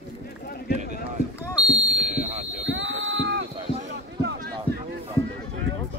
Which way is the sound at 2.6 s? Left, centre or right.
Right.